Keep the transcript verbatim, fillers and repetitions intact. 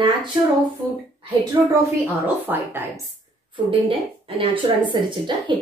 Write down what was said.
Nature of food heterotrophy are of five types. ഫുഡിന്റെ nature അനുസരിച്ചിട്ട്.